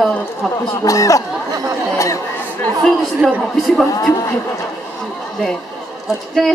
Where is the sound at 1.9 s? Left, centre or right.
Left.